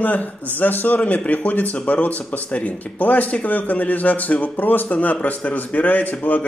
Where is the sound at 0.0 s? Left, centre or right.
Left.